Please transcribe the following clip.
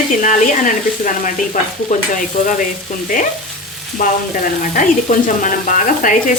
తినాలి అని అనిపిస్తుంది అనమాట. ఈ పసుపు కొంచెం ఎక్కువగా వేసుకుంటే బాగుంటుంది అనమాట. ఇది కొంచెం మనం బాగా ఫ్రై.